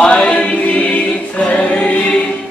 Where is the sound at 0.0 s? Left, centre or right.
Left.